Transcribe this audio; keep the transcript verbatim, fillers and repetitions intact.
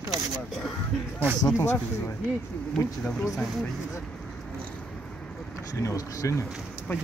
Вас Затонский вызывает. Будьте добры, сами пройдите. Сегодня воскресенье.